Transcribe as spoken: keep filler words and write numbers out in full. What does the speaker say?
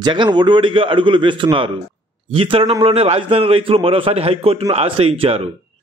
జగన్ ఒడివడిగా అడుగులు వేస్తున్నారు. ఈ తరుణంలోనే రాజధాని రైతులు మరోసారి హైకోర్టును ఆశ్రయించారు.